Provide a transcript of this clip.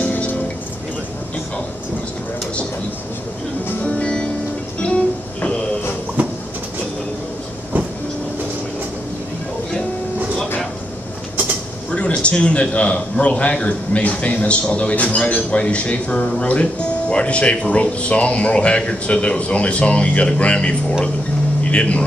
You call it. I was going to request something. Oh, yeah. Love that one. We're doing a tune that Merle Haggard made famous, although he didn't write it, Whitey Shafer wrote it. Whitey Shafer wrote the song. Merle Haggard said that was the only song he got a Grammy for that he didn't write.